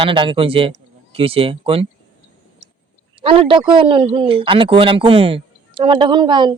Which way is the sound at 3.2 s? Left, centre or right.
Centre.